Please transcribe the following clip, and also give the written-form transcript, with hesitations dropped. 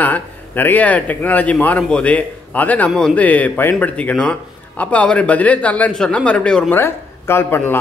நிறைய டெக்னாலஜி மாறும்போது அதை நம்ம வந்து பயன்படுத்திக்கணும். அப்போ அவர் பதிலே தரலன்னு சொன்னால் மறுபடியும் ஒரு முறை கால் பண்ணலாம்.